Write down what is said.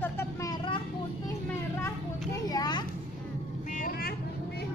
Tetap merah putih, merah putih ya. Merah putih.